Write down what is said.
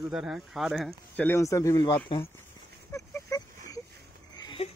उधर हैं, खा रहे हैं, चलिए उनसे भी मिलवाते हैं।